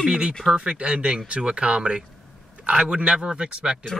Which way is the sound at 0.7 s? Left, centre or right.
Right.